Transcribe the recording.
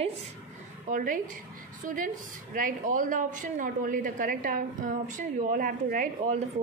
Alright, students, write all the option, not only the correct option. You all have to write all the four.